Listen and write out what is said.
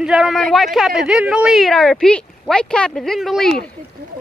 Gentlemen, Whitecap is in the lead. I repeat, Whitecap is in the lead.